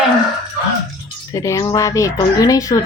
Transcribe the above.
แสดงว่าเลขต้องอยู่ในชุด